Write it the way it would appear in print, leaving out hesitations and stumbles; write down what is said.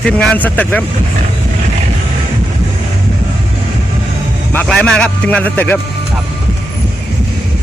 ทีมงานสตึกครับ มาไกลมากครับทีมงานสตึกครับ